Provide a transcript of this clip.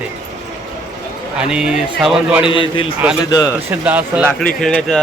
आणि सावंतवाडी येथील प्रसिद्ध प्रसिद्ध असं लाकडी खेळण्याच्या.